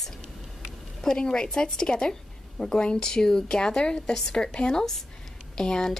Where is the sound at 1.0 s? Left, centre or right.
Centre.